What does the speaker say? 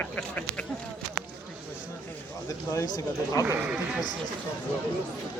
Tek başına tabii. Adet daha yüksek adet. Abi. Tek başına.